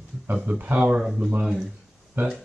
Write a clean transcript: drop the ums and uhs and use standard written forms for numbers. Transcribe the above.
of the power of the mind. That